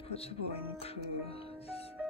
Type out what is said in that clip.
포즈보 잉크.